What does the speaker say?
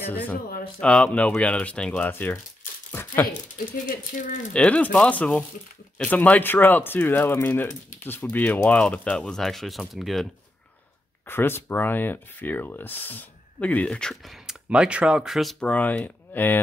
Yeah, there's a lot of stuff. Oh, no, we got another stained glass here. Hey, we could get two rooms. It is possible. It's a Mike Trout, too. That, I mean, it just would be a wild if that was actually something good. Kris Bryant, Fearless. Look at these. Mike Trout, Kris Bryant, and